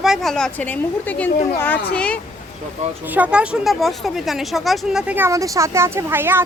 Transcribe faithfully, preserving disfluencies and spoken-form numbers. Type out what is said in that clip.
সবাই ভালো আছেন। এই মুহূর্তে কিন্তু আছে সকাল সন্ধ্যা বস্ত্রবিতানে। সকাল সন্ধ্যা থেকে আমাদের সাথে আছে ভাইয়া।